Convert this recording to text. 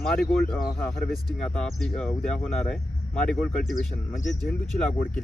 Marigold harvesting आता आपली उद्या होणार आहे. मारीगोल्ड कल्टिवेशन म्हणजे झेंडूची लागवड केली.